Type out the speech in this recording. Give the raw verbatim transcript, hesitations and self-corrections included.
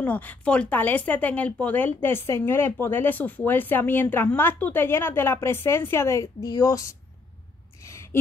Fortalécete en el poder del Señor, el poder de su fuerza. Mientras más tú te llenas de la presencia de Dios.